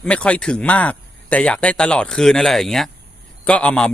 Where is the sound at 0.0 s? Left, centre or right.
Centre.